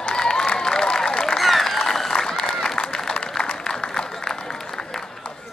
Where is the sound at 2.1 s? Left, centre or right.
Centre.